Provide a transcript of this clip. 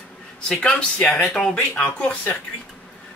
C'est comme si elle aurait tombé en court-circuit.